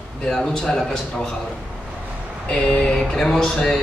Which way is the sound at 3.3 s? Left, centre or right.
Centre.